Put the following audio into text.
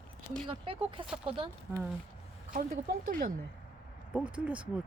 저기가 빼곡했었거든? 어. 가운데가 뻥 뚫렸네. 뻥 뚫려서 뭐.